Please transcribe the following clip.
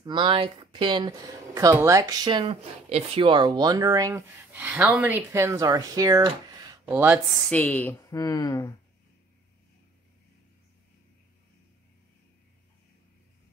My pin collection. If you are wondering how many pins are here, let's see.